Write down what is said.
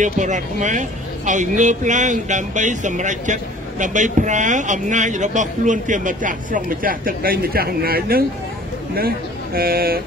ពលរដ្ឋខ្មែរឲ្យងើបឡើងដើម្បីសម្រេចចិត្ត ដើម្បីប្រើអំណាចរបស់ខ្លួនជាម្ចាស់ស្រុកម្ចាស់ទឹកដីម្ចាស់អំណាចហ្នឹងណា។